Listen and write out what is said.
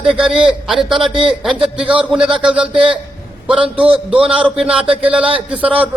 अधिकारी आणि तलाठी यांच्या तिघावर गुन्हे दाखल झाले, परंतु दोन आरोपींना अटक केलेला आहे. तिसरा.